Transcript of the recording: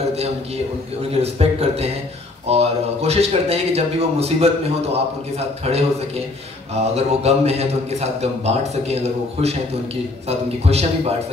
करते हैं, उनकी रिस्पेक्ट करते हैं और कोशिश करते हैं कि जब भी वो मुसीबत में हो तो आप उनके साथ खड़े हो सकें। अगर वो गम में है तो उनके साथ गम बांट सकें, अगर वो खुश हैं तो उनके साथ उनकी खुशियाँ भी बांट सकें।